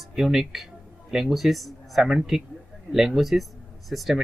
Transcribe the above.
Unique, linguistics, semantic, linguistics, systematic.